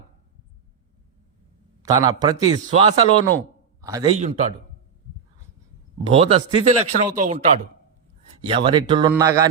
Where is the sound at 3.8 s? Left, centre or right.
Centre.